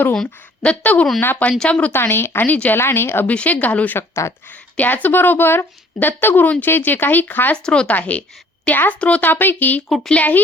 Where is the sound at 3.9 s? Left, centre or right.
Left.